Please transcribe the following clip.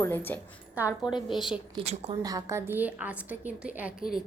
গলে যায়। তারপরে বেশ কিছুক্ষণ ঢাকা দিয়ে আঁচটা কিন্তু একই।